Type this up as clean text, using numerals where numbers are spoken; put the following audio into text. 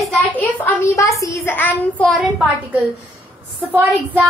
That if amoeba sees an foreign particle, so for example,